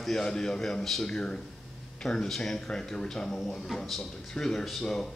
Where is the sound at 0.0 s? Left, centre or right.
Centre.